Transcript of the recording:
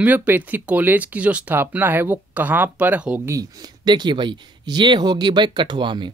Homeopathy college की जो स्थापना है वो कहाँ पर होगी? देखिए भाई, ये होगी भाई कठुआ में।